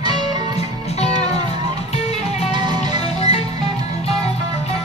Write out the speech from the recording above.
(no speech)